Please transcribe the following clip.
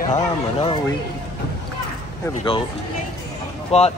Here we go. What?